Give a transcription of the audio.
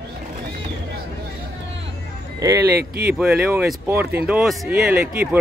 El equipo de León Sporting 2 y el equipo.